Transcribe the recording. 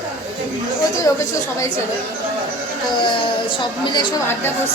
ও তো লোকে ছিল, সবাই ছিল, তো সব মিলে সব আড্ডা।